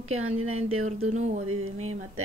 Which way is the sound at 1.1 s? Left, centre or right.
Right.